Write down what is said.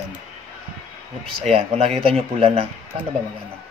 Oops, ayan. Kung nakita nyo, pula na. Paano ba mag-ano?